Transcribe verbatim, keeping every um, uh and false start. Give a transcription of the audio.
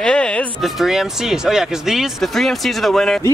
Is the three M Cs. Oh yeah, because these, the three M Cs are the winner. These